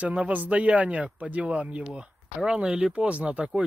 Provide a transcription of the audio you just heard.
На воздаяние по делам его. Рано или поздно такой